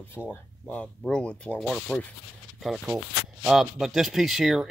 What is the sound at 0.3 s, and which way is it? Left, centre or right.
Speech, left.